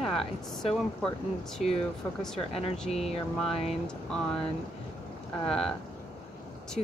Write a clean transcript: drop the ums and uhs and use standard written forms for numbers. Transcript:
Yeah, it's so important to focus your energy, your mind on two